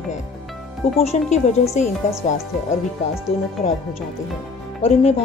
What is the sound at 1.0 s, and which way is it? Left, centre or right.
Speech, left.